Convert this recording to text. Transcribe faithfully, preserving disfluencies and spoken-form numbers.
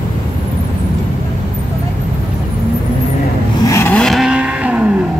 (no speech)